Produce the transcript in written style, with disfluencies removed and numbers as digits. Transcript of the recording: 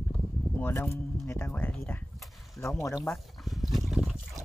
Mùa đông người ta gọi là gì ta? Gió mùa đông bắc.